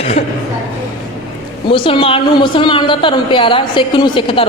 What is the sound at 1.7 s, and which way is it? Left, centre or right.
A woman's voice, left.